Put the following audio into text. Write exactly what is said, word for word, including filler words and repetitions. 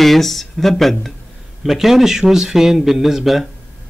Face the bed. مكان ال shoes فين بالنسبة؟